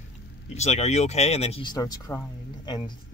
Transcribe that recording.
He's like, "Are you okay?" And then he starts crying, and